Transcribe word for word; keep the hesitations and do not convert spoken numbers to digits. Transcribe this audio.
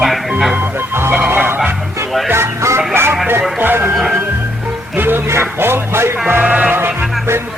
นะครับแล้วก็ตัดคนสวยสำหรับงาน ปกป้อง เมื่อมีของภัยมา เป็น